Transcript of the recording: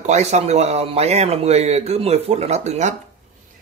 Quay xong thì máy em là cứ 10 phút là nó tự ngắt.